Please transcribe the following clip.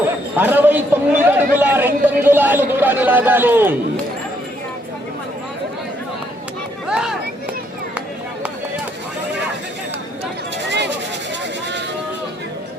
69 అడుగుల 2 అంగుళాలు దూరాన్ని లాగాలి.